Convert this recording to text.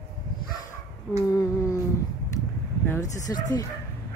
მეორეც ეს ერთი.